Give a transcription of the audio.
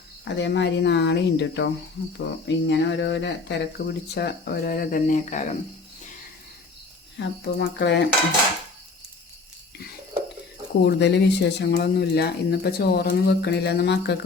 അതേമാതിരി നാളെ ഉണ്ട് കേട്ടോ. അപ്പോൾ ഇങ്ങനെ ഓരോരോ തിരക്ക് പിടിച്ച ഓരോരോ തന്നെയൊക്കെ. അപ്പോൾ മക്കളെ, കൂടുതൽ വിശേഷങ്ങളൊന്നുമില്ല. ഇന്നിപ്പോൾ ചോറൊന്നും വെക്കണില്ല. ഇന്ന് മക്കൾക്ക്.